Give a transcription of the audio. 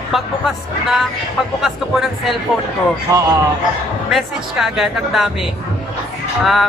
Pagbukas ko po ng cellphone ko, message kaagad, ang dami.